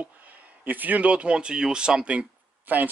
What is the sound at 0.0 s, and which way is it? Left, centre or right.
Speech, right.